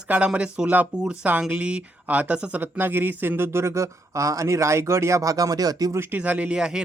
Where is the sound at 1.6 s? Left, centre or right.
Right.